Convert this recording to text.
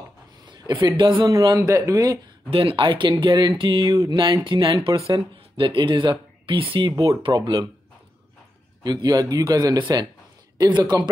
If it doesn't run that way, then I can guarantee you 99% that it is a PC board problem. You guys understand? If the